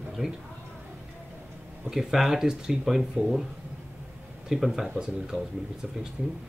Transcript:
Right? Okay, fat is 3.4, 3.5% in cow's milk. It's a fixed thing.